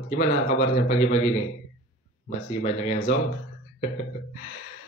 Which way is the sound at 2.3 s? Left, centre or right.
Left.